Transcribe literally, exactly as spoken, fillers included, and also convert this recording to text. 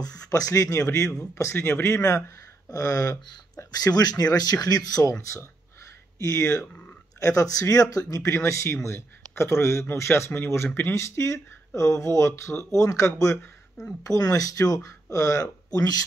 В последнее, вре- в последнее время э, Всевышний расчехлит солнце. И этот свет непереносимый, который, ну, сейчас мы не можем перенести, вот, он как бы полностью э, уничтожит.